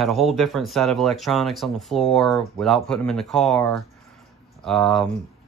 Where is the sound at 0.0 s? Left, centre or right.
Centre.